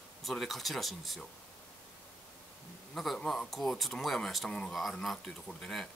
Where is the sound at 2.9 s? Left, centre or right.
Centre.